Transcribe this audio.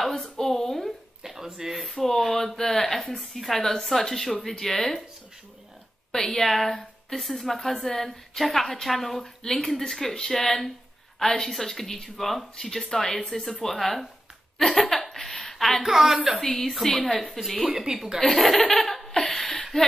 That was all. That was it for the ethnicity tag. That was such a short video. So short, yeah. But yeah, this is my cousin. Check out her channel, link in description. She's such a good YouTuber. She just started, so support her. And we'll see you soon, hopefully. Support your people, guys.